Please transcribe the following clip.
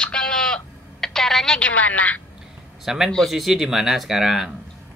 Kalau caranya gimana? Sampean posisi di mana sekarang?